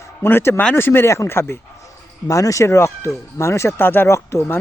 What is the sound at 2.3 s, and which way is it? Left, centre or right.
A man's voice, left.